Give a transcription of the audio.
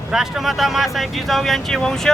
राष्ट्रमाता मासाहेब जिजाऊ यांचे वंशज.